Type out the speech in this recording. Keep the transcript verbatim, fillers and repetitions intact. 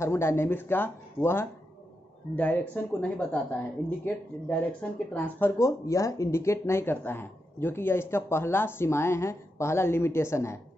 Thermodynamics का, वह direction को नहीं बताता है, इंडिकेट डायरेक्शन के ट्रांसफ़र को यह इंडिकेट नहीं करता है, जो कि यह इसका पहला सीमाएं हैं, पहला लिमिटेशन है।